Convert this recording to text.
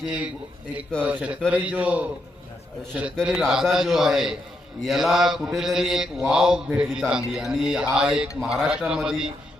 एक शेतकरी राजा जो आहे, याला कुठेतरी एक वाव भेटली चांगली आणि हा एक महाराष्ट्रामध्ये.